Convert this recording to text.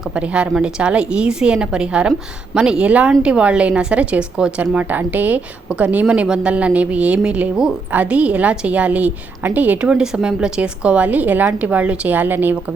ఒక పరిహారం అండి. చాలా ఈజీ అయిన పరిహారం. మనం ఎలాంటి వాళ్ళైనా సరే చేసుకోవచ్చు అనమాట. అంటే ఒక నియమ నిబంధనలు అనేవి ఏమీ లేవు. అది ఎలా చేయాలి అంటే ఎటువంటి సమయంలో చేసుకోవాలి, ఎలాంటి వాళ్ళు చేయాలి అనే ఒక